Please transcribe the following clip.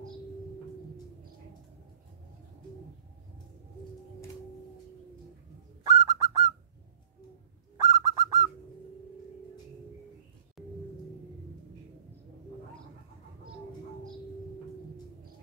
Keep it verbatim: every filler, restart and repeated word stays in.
(no speech)